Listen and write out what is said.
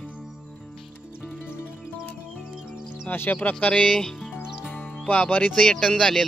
अशा प्रकारे पाबारीचं येटन झालेलं.